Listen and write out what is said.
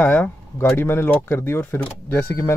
आया, गाड़ी मैंने लॉक कर दी और फिर जैसे कि मैंने।